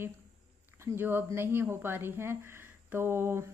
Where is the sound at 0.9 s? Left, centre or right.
Right.